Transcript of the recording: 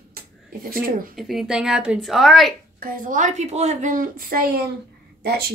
If it's true. If anything happens. All right. Because a lot of people have been saying that she's